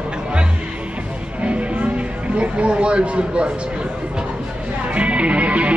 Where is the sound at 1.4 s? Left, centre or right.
Right.